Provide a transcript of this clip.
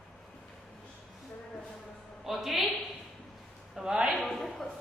Окей? Давай.